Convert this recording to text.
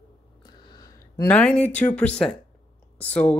92%. So